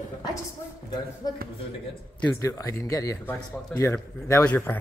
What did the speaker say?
I just want Done? Look. We do it again? Dude, I didn't get it yet. The back spot. That was your practice.